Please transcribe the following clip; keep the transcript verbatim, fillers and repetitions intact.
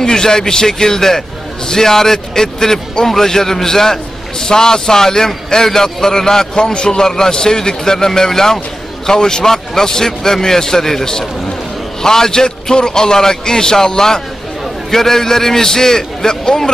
Güzel bir şekilde ziyaret ettirip umrecilerimize sağ salim evlatlarına, komşularına, sevdiklerine Mevlam kavuşmak nasip ve müyesser eylesin. Hacet tur olarak inşallah görevlerimizi ve umre